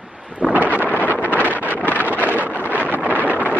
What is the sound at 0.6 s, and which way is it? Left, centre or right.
Wind noise, left.